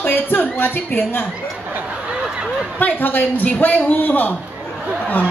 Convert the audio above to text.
袂准换这边啊！拜托的，毋是火夫吼。哦。